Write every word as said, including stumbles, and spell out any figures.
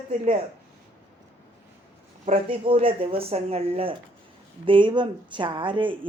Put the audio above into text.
പ്രതികൂല ദിവസങ്ങളിൽ ദൈവം ചാരെ.